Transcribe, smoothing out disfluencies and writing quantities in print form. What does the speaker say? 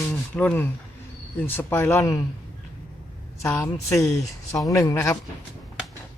รุ่น Inspiron 3421 นะครับ